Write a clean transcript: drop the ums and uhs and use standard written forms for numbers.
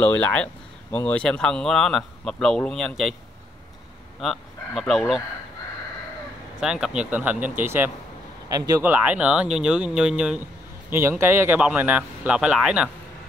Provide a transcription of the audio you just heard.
Lười lãi. Mọi người xem thân của nó nè, mập lù luôn nha anh chị. Đó, mập lù luôn. Sáng cập nhật tình hình cho anh chị xem. Em chưa có lãi nữa, như những cái cây bông này nè là phải lãi nè.